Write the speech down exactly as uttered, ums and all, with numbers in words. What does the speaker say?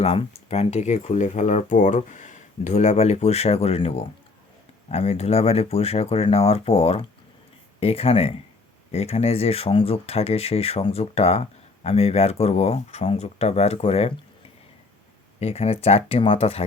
ফ্যানটিকে খুলে ফেলার পর ধুলাবালি পরিষ্কার করে নেব। আমি ধুলাবালি পরিষ্কার করে নেওয়ার পর এখানে এখানে যে সংযোগ থাকে সেই সংযোগটা আমি বের করব। সংযোগটা বের করে এখানে চারটি মাথা থাকে।